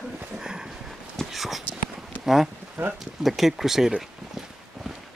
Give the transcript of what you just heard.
Huh? Huh? The Caped Crusader.